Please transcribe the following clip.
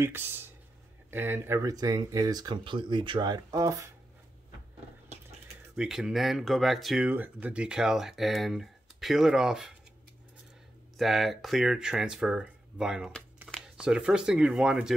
Weeks and everything is completely dried off. We can then go back to the decal and peel it off that clear transfer vinyl. So the first thing you'd want to do